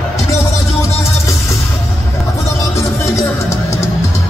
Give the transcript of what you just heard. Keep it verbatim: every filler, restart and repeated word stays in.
You know what I do when that happens? I put up my middle finger.